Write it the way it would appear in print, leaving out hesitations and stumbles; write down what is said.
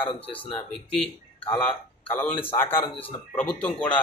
చేసిన వ్యక్తి, కళల్ని సాకారం చేసిన ప్రభుత్వం కూడా.